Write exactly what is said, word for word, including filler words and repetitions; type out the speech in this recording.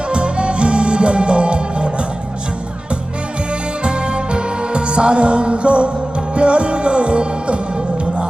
이별도 해봤지. 사는 거 별거 없더라.